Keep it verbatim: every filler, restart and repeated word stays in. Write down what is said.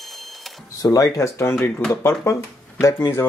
So light has turned into the purple. That means our